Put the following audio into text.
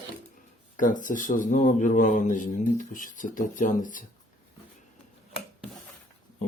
Так, це що, знову обірвало нижню нитку, що це то тянеться.